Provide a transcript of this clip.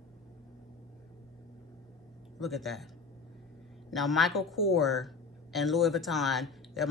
Look at that. Now, Michael Kors and Louis Vuitton, they're